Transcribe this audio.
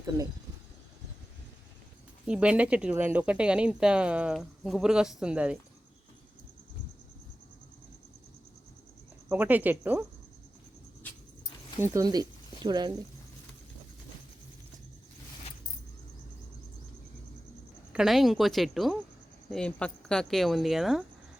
ఉన్నాయి. ఈ బెండ చెట్టు చూడండి, ఒకటే కానీ ఇంత గుబురుగా వస్తుంది. అది ఒకటే చెట్టు ఇంత ఉంది చూడండి. ఇక్కడ ఇంకో చెట్టు పక్కకే ఉంది కదా.